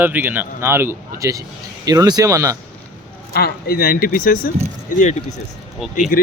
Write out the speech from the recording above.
Africa అన్న నాలుగు వచ్చేసి. ఈ రెండు సేమ్ అన్న? ఇది 90 పీసెస్, ఇది 80 పీసెస్. ఓకే. ఈ గ్రీన్.